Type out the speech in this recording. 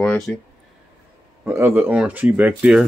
Ain't she? My other orange tree back there.